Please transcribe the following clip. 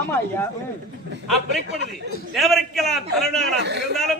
ஆமா ஐயா. அப்படி பொழுது தேவருக்கெல்லாம் தலைவனாக நான் திகழ்ந்தாலும்.